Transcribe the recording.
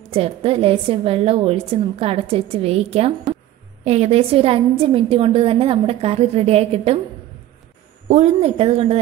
ചേർത്ത് ലേശം വെള്ളം ഒഴിച്ച് നമുക്ക് അടച്ചു വെച്ച് വേവിക്കാം. ഏകദേശം ഒരു 5 മിനിറ്റ് കൊണ്ട് തന്നെ നമ്മുടെ കറി റെഡിയായി കിട്ടും. ഉഴുന്നിട്ടത് കൊണ്ട്.